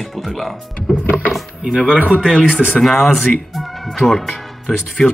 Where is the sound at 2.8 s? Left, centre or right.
Centre.